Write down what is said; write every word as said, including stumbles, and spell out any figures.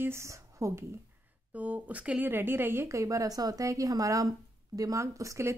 होगी, तो उसके लिए रेडी रहिए। कई बार ऐसा होता है कि हमारा दिमाग उसके लिए।